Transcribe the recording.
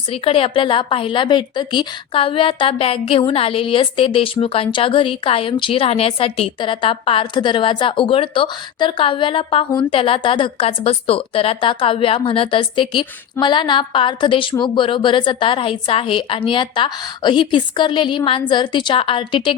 दुसरीकडे आपल्याला पाहायला भेटतं की काव्या आता बॅग घेऊन आलेली असते देशमुखांच्या घरी कायमची राहण्यासाठी. तर आता पार्थ दरवाजा उघडतो तर काव्याला पाहून त्याला आता धक्काच बसतो. तर आता काव्या म्हणत असते की मला ना पार्थ देशमुख बरोबरच आता राहायचं आहे आणि आता ही फिसकरलेली मांजर तिच्या आर्किटेक्ट.